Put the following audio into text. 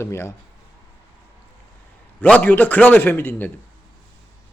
Ya. Radyoda Kral FM'i dinledim.